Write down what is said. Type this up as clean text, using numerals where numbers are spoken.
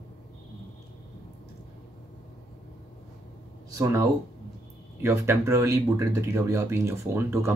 So now you have temporarily booted the TWRP in your phone to come.